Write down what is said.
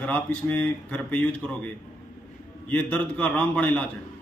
अगर आप इसमें घर पे यूज करोगे, ये दर्द का रामबाण इलाज है।